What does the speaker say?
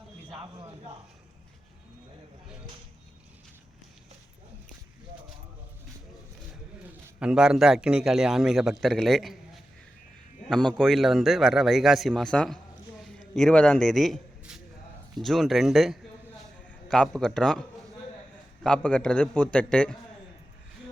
அன்பார்ந்த அக்கினிகாளி ஆன்மீக பக்தர்களே, நம்ம கோயிலில் வந்து வர்ற வைகாசி மாதம் 20ஆம் தேதி ஜூன் 2 காப்பு கட்டுறோம். காப்பு கட்டுறது பூத்தட்டு.